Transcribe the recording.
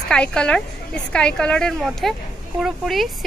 Sky colour, sky কালারের মধ্যে পুরোপুরি।